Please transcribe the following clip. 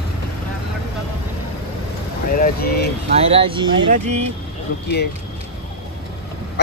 मायरा जी. मायरा जी. मायरा जी. रुकिए.